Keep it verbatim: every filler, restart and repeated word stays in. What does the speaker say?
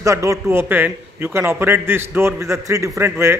The door to open. You can operate this door with the three different way.